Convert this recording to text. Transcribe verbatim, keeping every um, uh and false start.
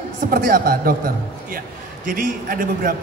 Seperti apa, dokter? Iya, jadi ada beberapa.